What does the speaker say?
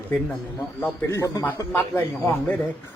เป็นอันนี้เนาะ ลาวเป็นคนมัด มัดไว้ในห้องเลยเด้